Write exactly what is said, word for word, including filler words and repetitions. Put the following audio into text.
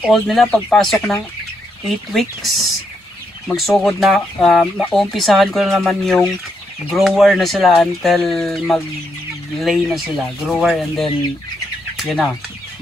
Old nila pagpasok ng eight weeks, magsugod na, uh, maumpisahan ko na naman yung grower na sila until mag-lay na sila. Grower and then, yun na.